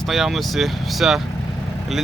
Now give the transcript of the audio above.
В наявності вся.